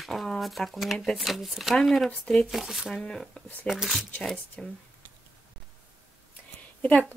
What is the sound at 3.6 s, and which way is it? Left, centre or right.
Speech, centre.